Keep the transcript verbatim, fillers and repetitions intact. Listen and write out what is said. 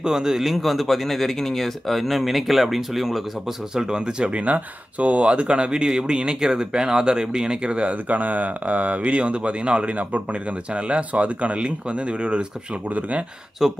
இப்போ வந்து லிங்க் வந்து பார்த்தீங்கன்னா இது வரைக்கும் நீங்கள் இன்னும் இணைக்கலை அப்படின்னு சொல்லி உங்களுக்கு சப்போஸ் ரிசல்ட் வந்துச்சு அப்படின்னா, ஸோ அதுக்கான வீடியோ எப்படி இணைக்கிறது, பேன் ஆதார் எப்படி இணைக்கிறது, அதுக்கான வீடியோ வந்து பார்த்தீங்கன்னா ஆல்ரெடி நான் அப்லோட் பண்ணியிருக்கேன் அந்த சேனலில். ஸோ அதுக்கான லிங்க் வந்து இந்த வீடியோட டிஸ்கிரிப்ஷனில் கொடுத்துருக்கேன். ஸோ.